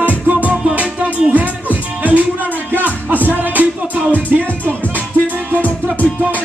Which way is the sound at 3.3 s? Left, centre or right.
Right.